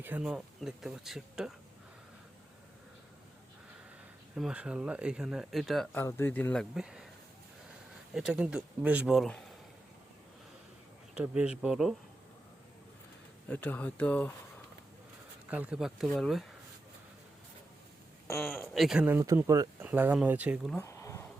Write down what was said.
এখানেও দেখতে পাচ্ছি একটা, মাশাআল্লাহ। এখানে এটা আরো 2 দিন লাগবে। এটা কিন্তু বেশ বড়, এটা বেশ বড়, এটা হয়তো কালকে পাকতে পারবে। এখানে নতুন করে লাগানো হয়েছে এগুলো।